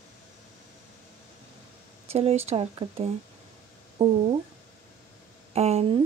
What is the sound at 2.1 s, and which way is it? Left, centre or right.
Speech, right.